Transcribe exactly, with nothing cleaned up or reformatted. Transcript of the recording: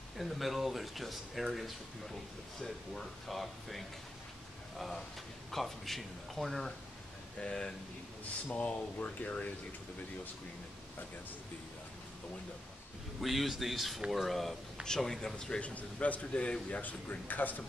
In the middle, there's just areas for people to sit, work, talk, think. Uh, coffee machine in the corner, and small work areas, each with a video screen against the, uh, the window. We use these for uh, showing demonstrations at Investor Day. We actually bring customers.